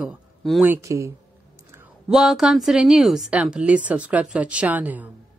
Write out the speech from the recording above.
Nweke. Welcome to the news and please subscribe to our channel.